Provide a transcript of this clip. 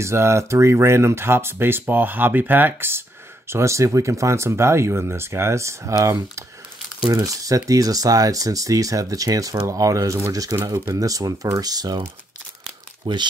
Three random Topps baseball hobby packs. So let's see if we can find some value in this, guys. We're going to set these aside since these have the chance for autos, and we're just going to open this one first. So wish.